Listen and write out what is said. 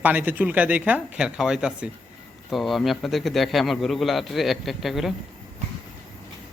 পানিতে চুলকায় দেখা খের খাওয়াইতাছি। তো আমি আপনাদেরকে দেখাই আমার গরুগুলো একটা একটা করে।